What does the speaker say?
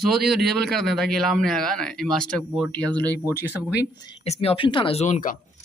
सो ये तो डिसेबल कर देना ताकि अलार्म नहीं आएगा ना, मास्टर पोर्ट या ऑक्सिलरी पोर्ट, ये सब भी इसमें ऑप्शन था ना जोन का।